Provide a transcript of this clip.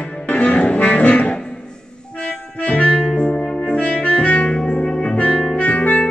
(no speech)